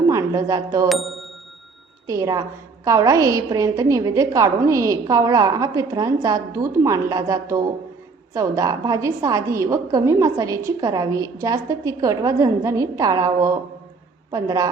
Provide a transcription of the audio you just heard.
मानलं जातं. 13. कावळा येईपर्यंत नैवेद्य काढू नये. कावळा हा पितरांचा दूत मानला जातो. 14. भाजी साधी व कमी मसाल्याची करावी. जास्त तिखट व झणझणीत टाळावं. 15.